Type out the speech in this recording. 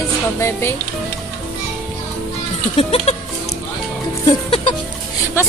Pabebe. Mas.